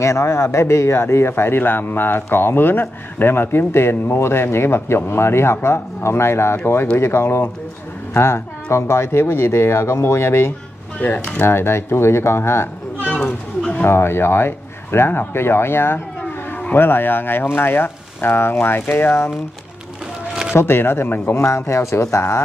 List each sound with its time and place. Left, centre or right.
0.0 s a man's voice: left
13.6 s a sound: centre
13.8 s a man's voice: left
20.5 s speech: left
21.5 s a man's voice: left